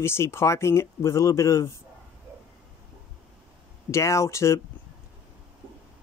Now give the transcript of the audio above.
PVC piping with a little bit of dowel to